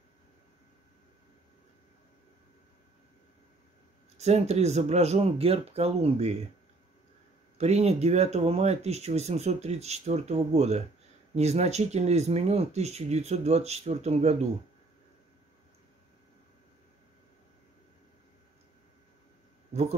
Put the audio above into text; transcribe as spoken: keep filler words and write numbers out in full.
В центре изображен герб Колумбии. Принят девятого мая тысяча восемьсот тридцать четвёртого года. Незначительно изменен в тысяча девятьсот двадцать четвёртом году. В